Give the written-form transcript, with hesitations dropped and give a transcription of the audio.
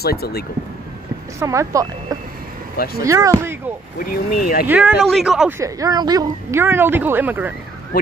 Flashlight's illegal. It's not my fault. You're illegal. What do you mean? You're an illegal. Oh shit. You're an illegal. You're an illegal immigrant.